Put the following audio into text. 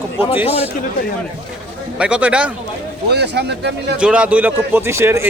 25। ভাই কত এটা? জোড়া 2,25,000-এর। এই।